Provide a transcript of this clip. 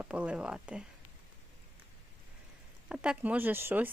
Поливати. А так, може, щось.